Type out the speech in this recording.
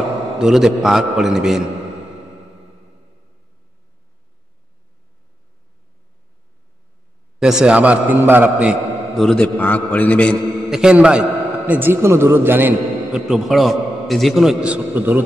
দরুদে পাক পড়ে নেবেন। শেষে আবার তিনবার আপনি দরুদে পাক পড়ে নেবেন। দেখেন ভাই, আপনি যে কোনো দরুদ জানেন, ছোট্ট বড় যে কোনো একটি ছোট্ট দরুদ।